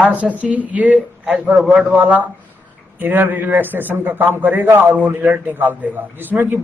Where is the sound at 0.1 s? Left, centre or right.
Right.